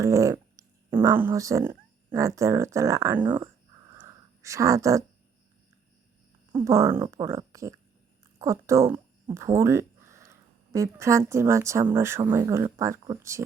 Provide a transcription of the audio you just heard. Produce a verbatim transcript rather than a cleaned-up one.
ইমাম হোসেন রাদিয়াল্লাহু তাআলা আনহু শাহাদাত বরণ উপলক্ষে। কত ভুল বিভ্রান্তির মাঝে আমরা সময়গুলো পার করছি।